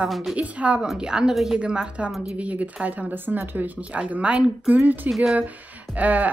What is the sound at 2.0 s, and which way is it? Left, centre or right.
A woman's voice, right.